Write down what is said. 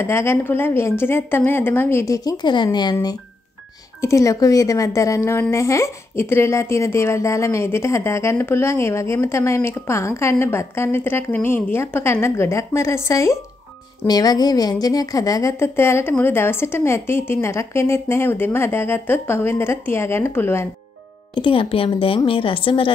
හදාගන්න පුළුවන් ව්‍යංජනයක් තමයි අද මම වීඩියෝ එකකින් කරන්න යන්නේ. ඉතින් ලොකු වියදමක් දරන්න ඕනේ නැහැ. ඉතුරු වෙලා තියෙන දේවල් දාලා මේ විදිහට හදාගන්න පුළුවන්. ඒ වගේම තමයි මේක පාන් කන්න, බත් කන්න විතරක් නෙමෙයි ඉඳිආප්ප කන්නත් ගොඩක්ම රසයි. මේ වගේ ව්‍යංජනයක් හදාගත්තොත් ඔයාලට මුළු දවසටම ඇති. ඉතින් නරක වෙන්නෙත් නැහැ. උදෙන්ම හදාගත්තොත් පහුවෙන්දටත් තියාගන්න පුළුවන්. ඉතින් අපි යමු දැන් මේ රසම